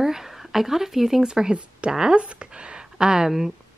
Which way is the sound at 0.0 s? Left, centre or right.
Centre.